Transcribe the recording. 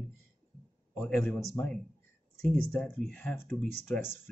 or everyone's mind. Thing is that we have to be stress free.